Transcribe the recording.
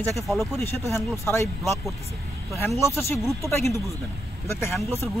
যাকে ফলো করি সে তো হ্যান্ড গ্লোভস ছাড়াই ব্লগ করতেছে, তো হ্যান্ড গ্লোভসের সেই গুরুত্বটাই কিন্তু বুঝবে না। কিন্তু একটা হ্যান্ড গ্লোভসের।